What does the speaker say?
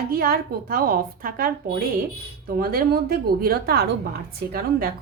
আর কোথাও অফ থাকার পরে তোমাদের মধ্যে গভীরতা আরও বাড়ছে। কারণ দেখো।